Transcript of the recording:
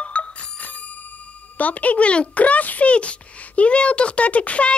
Pap, ik wil een crossfiets. Je wilt toch dat ik